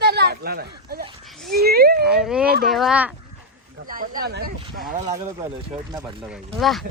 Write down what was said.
अरे देवा. मला लागलं चालेल, शर्ट नाही फाटलं पाहिजे. वा.